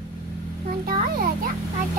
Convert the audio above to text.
Con tối rồi chứ.